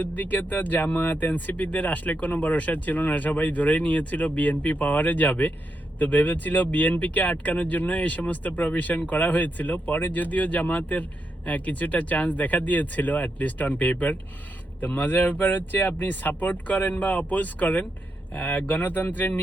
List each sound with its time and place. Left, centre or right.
0.0 s speech: left
15.0 s speech: left